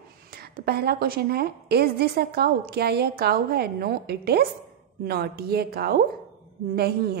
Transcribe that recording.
तो पहला क्वेश्चन है, is this a cow? क्या यह काउ है? No, it is not. ये काउ नहीं है।